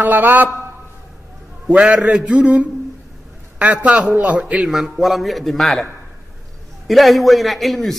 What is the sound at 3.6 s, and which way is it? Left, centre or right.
A man's voice, right.